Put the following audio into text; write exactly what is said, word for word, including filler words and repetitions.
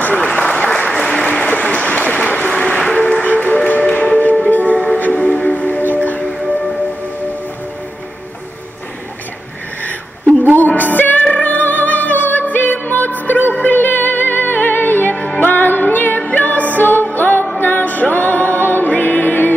Bóg się rodzi, moc truchlieje, Pan niebiosów obnażony.